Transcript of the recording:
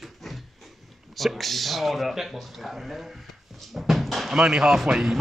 6. I'm only halfway.